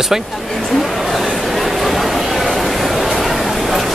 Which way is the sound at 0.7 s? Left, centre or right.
Centre.